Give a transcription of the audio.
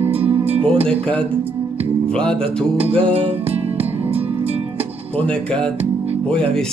Ponekad vlada tuga, ponekad pojavi.